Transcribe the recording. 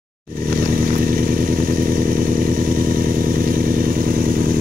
(no speech)